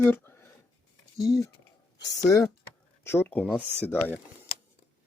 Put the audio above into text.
І все чітко у нас сідає.